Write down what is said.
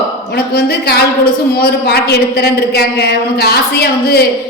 உனக்கு வந்து கால் கொலுசு மோதிரம் பாட்டி எடுத்துறேன்னு இருக்காங்க. உனக்கு ஆசையாக வந்து.